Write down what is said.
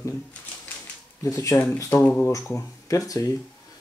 Где-то чайную столовую ложку перца и